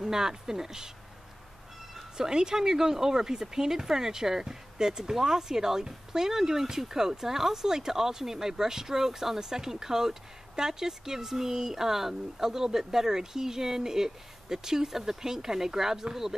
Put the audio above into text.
Matte finish. So anytime you're going over a piece of painted furniture that's glossy at all, plan on doing two coats. And I also like to alternate my brush strokes on the second coat. That just gives me a little bit better adhesion. The tooth of the paint kind of grabs a little bit.